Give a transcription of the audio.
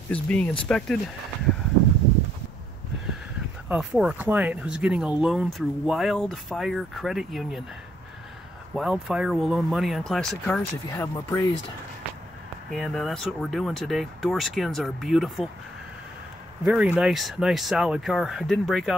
Is being inspected for a client who's getting a loan through Wildfire Credit Union. Wildfire will loan money on classic cars if you have them appraised. And that's what we're doing today. Door skins are beautiful. Very nice, nice solid car. I didn't break out.